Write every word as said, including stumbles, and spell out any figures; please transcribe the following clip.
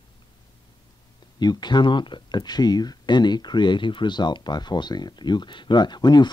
You cannot achieve any creative result by forcing it. You, right, when you